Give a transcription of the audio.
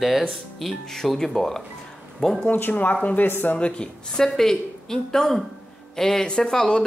10 e show de bola. Vamos continuar conversando aqui. CP, então, você falou.